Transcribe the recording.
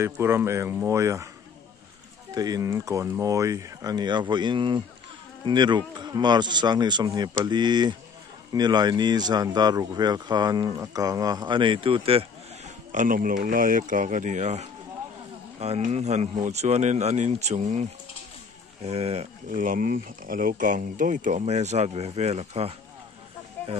Pu Ramengmawia te in Kawnmawi a ni a, vawiin ni ruk March 2024 Nilaini zan dar ruk vel khan a kang a, a neitute an awm loh lai a kang a ni a, an han hmuh chuanin an inchung lam a lo kang dawi tawh mai a, zat ve vel a kha.